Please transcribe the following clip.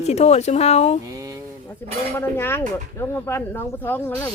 สิโทษซุมเฮา แม่น ว่าสิลงมาดอนยางลงมาบ้านน้องปะทองมาแล้ว